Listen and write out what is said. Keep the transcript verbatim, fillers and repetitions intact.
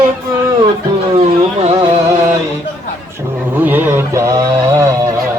তোমায় ছুঁয়ে যায়।